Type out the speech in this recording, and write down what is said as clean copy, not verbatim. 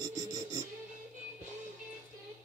(no speech)